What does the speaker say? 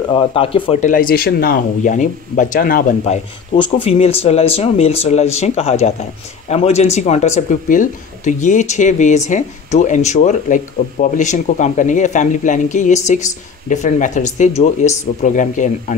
ताकि फर्टिलाइजेशन ना हो, यानी बच्चा ना बन पाए, तो उसको फीमेल स्टरलाइजेशन और मेल स्टरलाइजेशन कहा जाता है। इमरजेंसी कॉन्ट्रासेप्टिव पिल, तो ये 6 वेज हैं to ensure like population को कम करने के, फैमिली प्लानिंग के ये 6 डिफरेंट मेथड्स थे जो इस प्रोग्राम के।